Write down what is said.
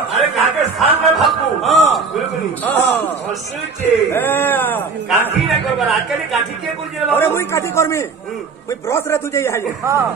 ଆରେ କାକେ ସାଙ୍ଗ ଭାବୁ। ହଁ। ବୁଝିଲୁ? ହଁ। ହସୁଛେ। କାଠି ନାଇଁ କରବାର, ଆଜକାଲି କାଠି କିଏ କରୁଛେ ରେ ବାବୁ? ଆରେ ମୁଇଁ କାଠି କରମି। ମୁଇଁ ବ୍ରଶ ରେ ତୁଜେ ଇହାଦେ। ହଁ।